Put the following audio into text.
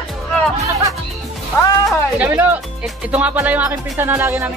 Ay! Camilo, ito nga pala yung aking pinsan na lagi namin.